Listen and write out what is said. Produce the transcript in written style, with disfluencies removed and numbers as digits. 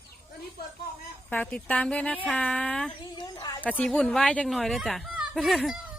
ฝากติดตามด้วยนะคะ กะสิวุ่นวายจักหน่อยเด้อจ้ะ